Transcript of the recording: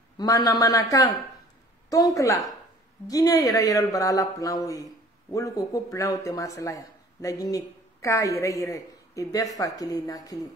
Manamanakan. Donc la Guinée yɛrɛ yɛrɛ bara la plan o ye. Wolu ko ko plan o tɛ masala yan. Laginɛ k'a yɛrɛ yɛrɛ e bɛɛ fa kelen na kelen.